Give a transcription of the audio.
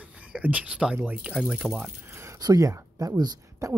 I like a lot. So yeah, that was.